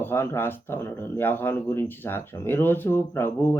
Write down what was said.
యోహాను రాస్తా ఉన్నాడు, యోహాను గురించి సాక్ష్యం. ఈరోజు ప్రభు.